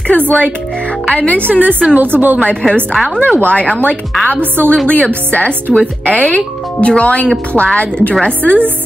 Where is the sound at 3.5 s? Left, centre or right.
Left.